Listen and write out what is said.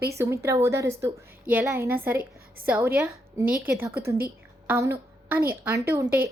సుమిత్ర ఓదారుస్తూ ఎలా అయినా సరే శౌర్య నీకే దక్కుతుంది అవును అని అంటూ ఉంటే.